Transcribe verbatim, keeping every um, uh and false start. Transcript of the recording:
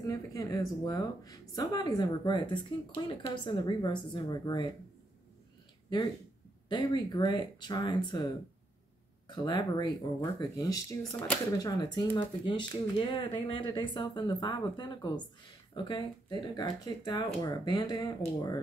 Significant as well. Somebody's in regret. This King, Queen of Cups in the reverse is in regret. They're, they regret trying to collaborate or work against you. Somebody could have been trying to team up against you. Yeah, they landed themselves in the Five of Pentacles. Okay, they done got kicked out or abandoned or